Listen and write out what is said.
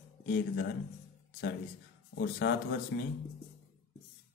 1040। और 7 वर्ष में।